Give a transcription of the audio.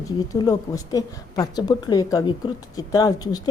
జీవితంలోకి వస్తే పచ్చబొట్ల యొక్క వికృత చిత్రాలు చూస్తే.